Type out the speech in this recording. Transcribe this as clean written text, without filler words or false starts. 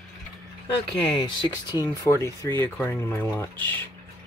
Okay, 16:43 according to my watch.